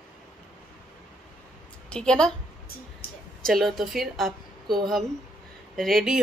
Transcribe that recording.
ठीक है ना? ठीक है। चलो तो फिर आपको हम रेडी।